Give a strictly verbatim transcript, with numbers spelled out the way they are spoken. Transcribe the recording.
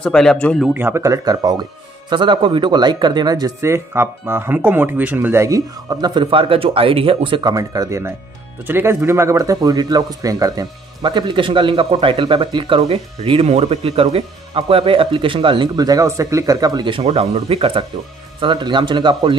सबसे पहले आप जो है लूट यहाँ पे कलेक्ट कर पाओगे। साथ साथ आपको वीडियो को लाइक कर देना है, जिससे आप हमको मोटिवेशन मिल जाएगी, और अपना फ्री फायर का जो आईडी है उसे कमेंट कर देना है। तो चलिए गाइस वीडियो में आगे बढ़ते हैं, पूरी डिटेल आपको एक्सप्लेन करते हैं। बाकी एप्लीकेशन का लिंक आपको टाइटल पे आप क्लिक करोगे, रीड मोर पे क्लिक करोगे, आपको यहाँ पे एप्लीकेशन का लिंक मिल जाएगा, उससे क्लिक करके एप्लीकेशन को डाउनलोड भी कर सकते हो। साथ साथ टेलीग्राम चैनल का आपको।